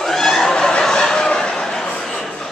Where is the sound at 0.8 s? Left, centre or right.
Centre.